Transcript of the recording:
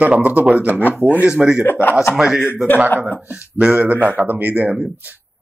అందరితో పరిచయం. నేను ఫోన్ చేసి మరీ చెప్తా, ఆ సినిమా చేయొద్దు నాకు, లేదు లేదంటే ఆ కథ మీదే అని.